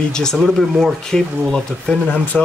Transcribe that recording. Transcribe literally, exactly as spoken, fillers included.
Be just a little bit more capable of defending himself.